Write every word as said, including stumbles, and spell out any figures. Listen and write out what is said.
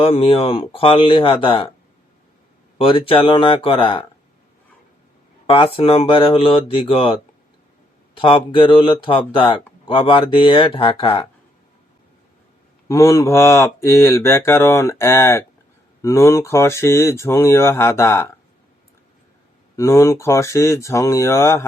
মিয়ম খল্লিহাদা পরিচালনা করা। পাঁচ নম্বরে হলো দিগত, থপগেরুল থপদাক কভার দিয়ে ঢাকা। মুনভব ইল ব্যাকরণ এক নুন খসি ঝুংয় হাদা, নুন খসি ঝংয়।